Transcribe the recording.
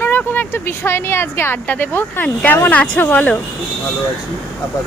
অন্যরকম একটা বিষয় নিয়ে আজকে আড্ডা দেবো। কেমন আছো বলো? খুব ভালো আছি।